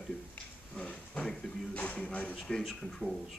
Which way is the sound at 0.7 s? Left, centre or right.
Left.